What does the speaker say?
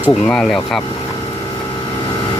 กุ้งมาแล้วครับ